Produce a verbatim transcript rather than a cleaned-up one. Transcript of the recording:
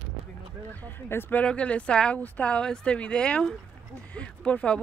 Espero que les haya gustado este video. Por favor.